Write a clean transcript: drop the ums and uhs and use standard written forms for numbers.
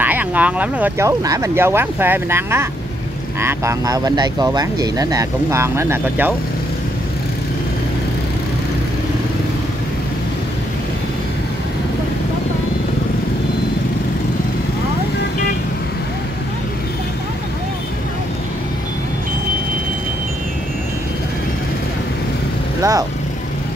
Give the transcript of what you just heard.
Nãy ăn ngon lắm đó cô chú, nãy mình vô quán phê mình ăn á. À còn ở bên đây cô bán gì nữa nè, cũng ngon nữa nè cô chú. Hello.